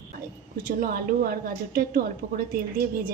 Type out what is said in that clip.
কুচনো আলু আর গাজরটা একটু অল্প করে তেল দিয়ে ভেজে।